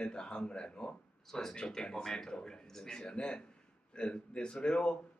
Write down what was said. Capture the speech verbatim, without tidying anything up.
ーター半ぐらいの。そうですね、いってんごメートルぐらいですね。ですよね。で、それを